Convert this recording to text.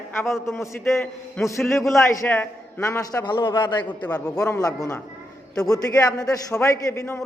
আপাতত মসজিদে মুসল্লিগুলো এসে নামাজটা ভালোভাবে আদায় করতে পারবো, গরম লাগবো না। তো গতিকে আপনাদের সবাইকে বিনম্র।